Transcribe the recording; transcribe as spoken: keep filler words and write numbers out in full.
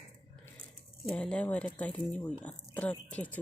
ഇല വരെ കരിഞ്ഞു പോയി, അത്രയ്ക്ക്.